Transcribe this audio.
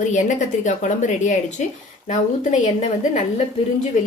ஒரு எண்ணெய் கத்திரிக்காய் குழம்பு ரெடி ஆயிடுச்சு. நான் ஊற்றின எண்ணெய் வந்து நல்லா பிரிஞ்சு.